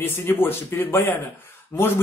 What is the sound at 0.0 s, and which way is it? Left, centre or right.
A man's voice, left.